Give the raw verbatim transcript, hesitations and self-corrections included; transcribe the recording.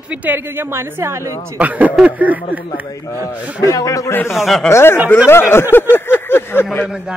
Fit ആയിരിക്കും ഞാൻ മനസ്സിൽ ആലോചിച്ചു.